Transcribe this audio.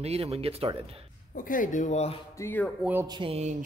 Need and we can get started. Okay, do your oil change.